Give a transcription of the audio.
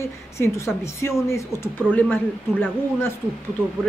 Si en tus ambiciones o tus problemas, tus lagunas, tus